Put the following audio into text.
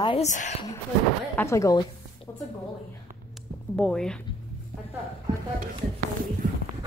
Guys, You play what? I play goalie. What's a goalie? Boy. I thought you said goalie.